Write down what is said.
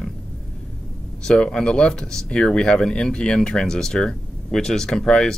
So on the left here we have an NPN transistor, which is comprised